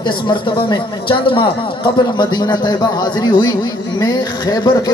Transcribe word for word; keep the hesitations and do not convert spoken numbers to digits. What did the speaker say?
इस मर्तबा में चंद माह कबल मदीना तैयबा हाजिरी हुई। मैं खैबर के।